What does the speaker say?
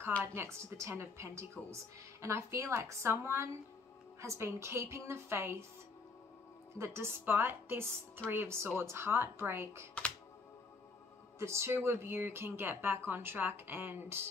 Card next to the Ten of Pentacles. And I feel like someone has been keeping the faith that despite this Three of Swords heartbreak, the two of you can get back on track and